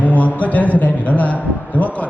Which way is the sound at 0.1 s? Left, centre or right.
Left.